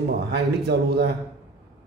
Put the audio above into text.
Mở hai nick Zalo ra.